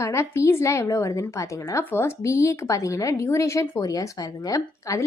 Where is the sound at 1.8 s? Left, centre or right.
Left.